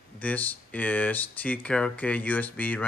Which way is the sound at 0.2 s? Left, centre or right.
Centre.